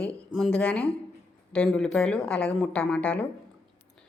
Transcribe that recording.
ముందుగానే 2 ఉల్లిపాయలు, అలాగే 3 టమాటాలు.